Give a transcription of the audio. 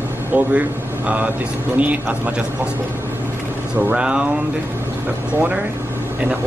Over this uni as much as possible. So round the corner and.